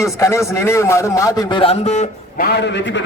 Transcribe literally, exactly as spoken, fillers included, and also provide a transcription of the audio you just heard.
கணேஷ் நினைவு மாடு. மாட்டின் பேர் அன்பு. மாடு வெற்றி பெற்றது.